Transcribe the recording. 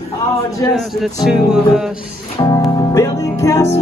Oh, just the two of us. Building castles.